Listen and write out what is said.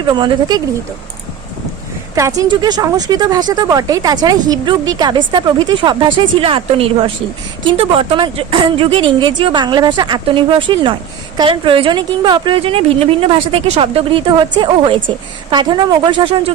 প্রবন্ধ থেকে গৃহীত। প্রাচীন যুগে সংস্কৃত ভাষা তো বটেই, তাছাড়া হিব্রু, গ্রিক, আবেস্তা প্রভৃতি সব ভাষাই ছিল আত্মনির্ভরশীল। কিন্তু বর্তমান যুগের ইংরেজি ও বাংলা ভাষা আত্মনির্ভরশীল নয়, কারণ প্রয়োজনে কিংবা অপ্রয়োজনে ভিন্ন ভিন্ন ভাষা থেকে শব্দ গৃহীত হচ্ছে ও হয়েছে। পাঠান ও মোগল শাসন।